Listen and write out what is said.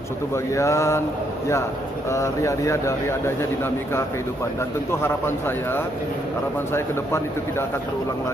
Suatu bagian ya ria-ria dari adanya dinamika kehidupan, dan tentu harapan saya ke depan itu tidak akan terulang lagi.